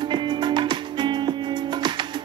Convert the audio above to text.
(no speech)